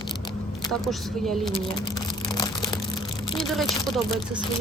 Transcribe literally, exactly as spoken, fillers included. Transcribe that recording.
Також своя лінія. Мені, до речі, подобається своя.